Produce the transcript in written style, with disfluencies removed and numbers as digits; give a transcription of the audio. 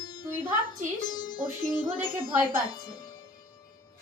তুই ভাবছিস ও সিংহ দেখে ভয় পাচ্ছে।